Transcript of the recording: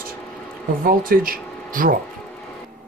A voltage drop.